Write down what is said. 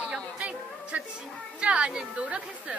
역대 저 진짜 아니 노력했어요.